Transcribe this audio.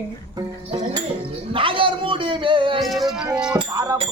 நாகர்முடி மேல் இருக்கும்.